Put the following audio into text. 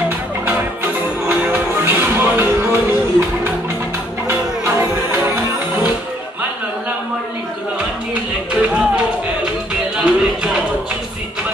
Má lọ lámọ́lì tó lọ ní ilẹ̀ gbé ẹ̀rù bẹ lábẹ́jọ́ jísì tó bá.